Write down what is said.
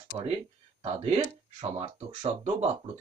করে তাদের সমার্থক শব্দ বা।